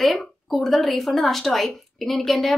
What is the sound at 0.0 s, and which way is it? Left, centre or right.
A woman's voice, centre.